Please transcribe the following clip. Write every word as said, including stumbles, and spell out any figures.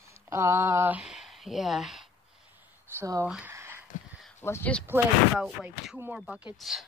Uh, yeah. So, let's just play about like two more buckets.